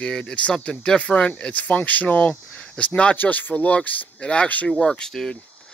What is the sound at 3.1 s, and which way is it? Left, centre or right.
Speech, left.